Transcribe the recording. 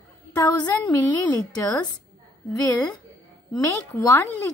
1000 milliliters will make 1 liter.